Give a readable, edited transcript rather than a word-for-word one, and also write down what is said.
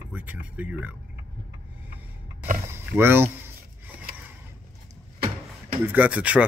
We can figure out. Well, we've got the truck.